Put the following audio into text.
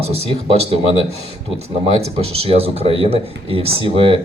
Усіх. Бачите, у мене тут на майці пише, що я з України, і всі ви.